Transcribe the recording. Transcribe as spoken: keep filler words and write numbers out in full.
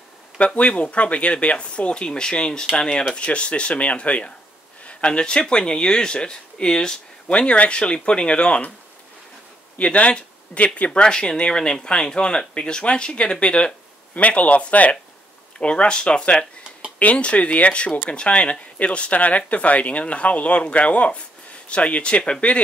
But we will probably get about forty machines done out of just this amount here. And the tip when you use it is when you're actually putting it on, you don't dip your brush in there and then paint on it, because once you get a bit of metal off that, or rust off that, into the actual container, it'll start activating and the whole lot will go off. So you tip a bit